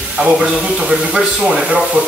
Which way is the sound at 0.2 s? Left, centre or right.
Right.